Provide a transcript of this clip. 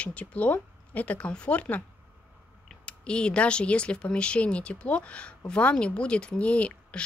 Тепло, это комфортно. И даже если в помещении тепло, вам не будет в ней.